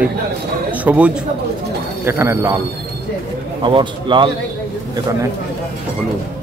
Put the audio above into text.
সবুজ, এখানে লাল, আবার লাল, এখানে হলুদ।